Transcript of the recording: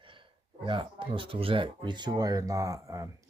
Я просто вже відчуваю на